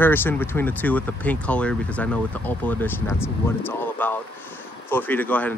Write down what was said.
Comparison between the two with the paint color, because I know with the Opel edition, that's what it's all about. Feel free to go ahead and